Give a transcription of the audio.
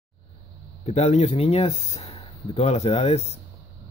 ¿Qué tal, niños y niñas de todas las edades?